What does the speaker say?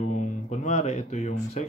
Kunwari, ito yung section.